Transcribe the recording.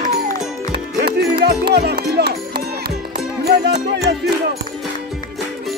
Yacine, il est à toi là, celui-là. Celui-là, il est à toi, Yacine.